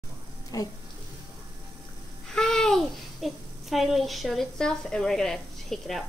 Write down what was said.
Hi. Hi! It finally showed itself, and we're gonna take it out.